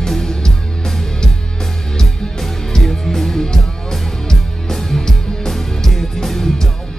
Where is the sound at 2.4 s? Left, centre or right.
Centre.